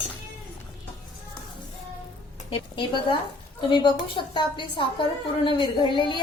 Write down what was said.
हे बघा, तुम्ही बघू शकता आपली साखर पूर्ण विरघळलेली.